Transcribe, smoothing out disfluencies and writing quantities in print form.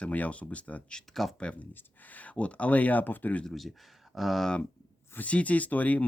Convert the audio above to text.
Це моя особиста чітка впевненість. От, але я повторюсь, друзі, в всій цій історії.